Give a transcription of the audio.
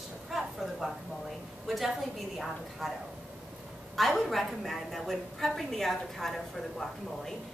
To prep for the guacamole would definitely be the avocado. I would recommend that when prepping the avocado for the guacamole,